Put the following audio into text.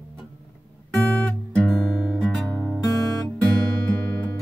(no speech)